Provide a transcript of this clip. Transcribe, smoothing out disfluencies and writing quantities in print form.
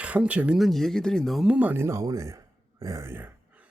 참 재밌는 얘기들이 너무 많이 나오네요. 예.